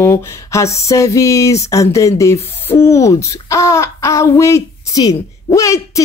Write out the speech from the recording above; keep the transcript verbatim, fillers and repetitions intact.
Her service and then the food. Ah, ah, waiting, waiting.